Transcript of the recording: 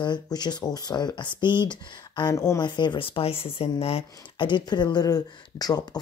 which is also a speed, and all my favorite spices in there. I did put a little drop of